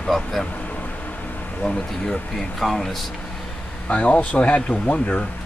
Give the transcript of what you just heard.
About them, along with the European colonists. I also had to wonder